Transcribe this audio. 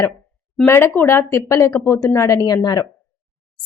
మెడ కూడా తిప్పలేకపోతున్నాడని అన్నారు.